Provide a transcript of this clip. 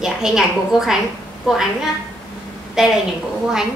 Dạ, hình ảnh của cô Khánh, cô Ánh á. Đây là hình ảnh của cô Khánh.